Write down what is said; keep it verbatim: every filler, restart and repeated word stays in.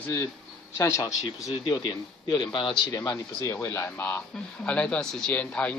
是像小琪不是六点六点半到七点半，你不是也会来吗？嗯。他那段时间他应。